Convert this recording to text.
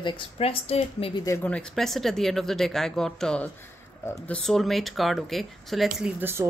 Expressed it. Maybe they're going to express it at the end of the deck. I got the soulmate card. Okay, so let's leave the soul.